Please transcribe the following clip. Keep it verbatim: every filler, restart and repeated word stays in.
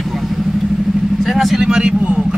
Saya ngasih lima ribu.